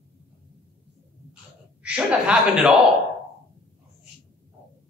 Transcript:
Shouldn't have happened at all.